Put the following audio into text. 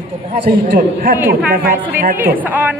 4 จุด 5 จุดนะครับ ผ้าไหมสุรินทร์ 5 จุด สะออน